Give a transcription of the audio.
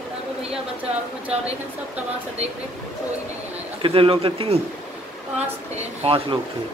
भैया बचाओ बचाओ, लेकिन सब तमाशा देख रहे, कोई नहीं आया। कितने लोग थे? 3? 5 थे। 5 लोग थे।